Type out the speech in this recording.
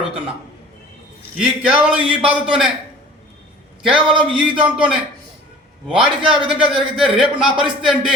అడుగుతున్నా. ఈ కేవలం ఈ బాధతోనే, కేవలం ఈ దాంతోనే వాడికి ఆ విధంగా జరిగితే రేపు నా పరిస్థితి ఏంటి?